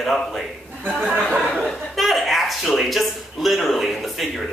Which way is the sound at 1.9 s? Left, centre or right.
Centre.